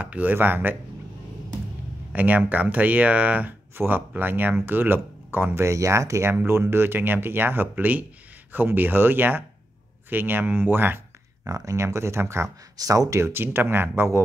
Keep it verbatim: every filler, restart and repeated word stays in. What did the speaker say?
Gửi vàng đấy. Anh em cảm thấy uh, phù hợp là anh em cứ lập. Còn về giá thì em luôn đưa cho anh em cái giá hợp lý, không bị hớ giá khi anh em mua hàng. Đó, anh em có thể tham khảo sáu triệu chín trăm ngàn bao gồm.